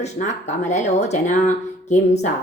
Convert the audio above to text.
Krishna കമലലോചന Kim.